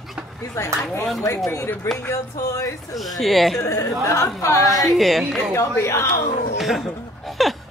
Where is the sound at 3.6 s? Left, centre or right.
Left.